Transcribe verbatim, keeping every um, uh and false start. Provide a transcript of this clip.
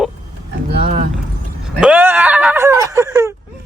Allah.